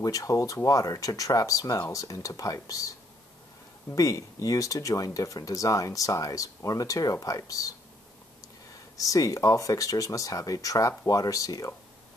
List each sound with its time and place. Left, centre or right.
0.0 s speech: left
3.9 s speech: left
8.9 s speech: left